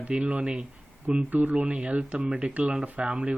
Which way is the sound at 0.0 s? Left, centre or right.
Right.